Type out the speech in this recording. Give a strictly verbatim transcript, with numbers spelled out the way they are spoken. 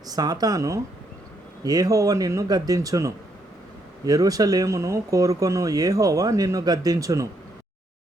సాతాను, యెహోవా నిన్ను గద్దించును. యెరూషలేమును కోరుకొను యెహోవా నిన్ను గద్దించును.